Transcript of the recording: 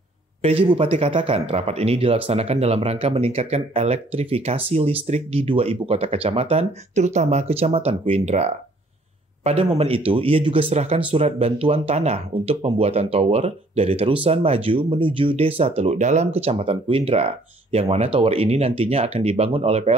PJ Bupati katakan rapat ini dilaksanakan dalam rangka meningkatkan elektrifikasi listrik di dua ibu kota kecamatan, terutama Kecamatan Kuindra. Pada momen itu, ia juga serahkan surat bantuan tanah untuk pembuatan tower dari Terusan Maju menuju Desa Teluk Dalam, Kecamatan Kuindra, yang mana tower ini nantinya akan dibangun oleh